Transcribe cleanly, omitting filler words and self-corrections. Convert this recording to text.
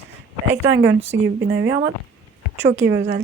Ekran görüntüsü gibi bir nevi ama çok iyi bir özellik.